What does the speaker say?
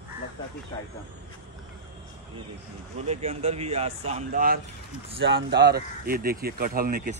लगता है कुछ आइटम। ये देखिए झोले के अंदर भी आज शानदार जानदार ये देखिए कटहल ने के।